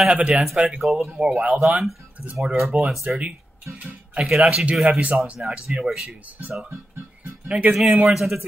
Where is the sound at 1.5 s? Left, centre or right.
Centre.